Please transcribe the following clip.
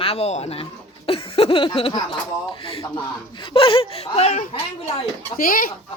มาบ่นะ นักฆ่าหมาบอในตำนาน แห้งวิไล สิ